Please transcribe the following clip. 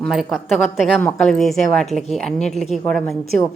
మరి కొత్త కొత్తగా మొక్కలు వేసే వాటికి అన్నిటికీ కూడా మంచి.